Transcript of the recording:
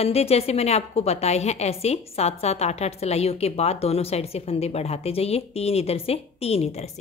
फंदे जैसे मैंने आपको बताए हैं ऐसे 7-7 8-8 सिलाइयों के बाद दोनों साइड से फंदे बढ़ाते जाइए, 3 इधर से 3 इधर से।